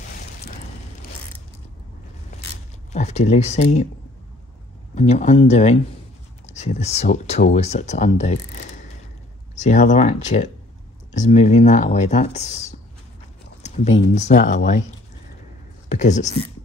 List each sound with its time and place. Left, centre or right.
2.3 s a sound: left
2.9 s speech: left
4.9 s speech: left
15.9 s speech: left